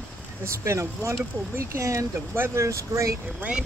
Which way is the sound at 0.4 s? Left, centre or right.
Right.